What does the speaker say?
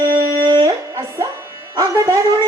असं? अग धरुणी.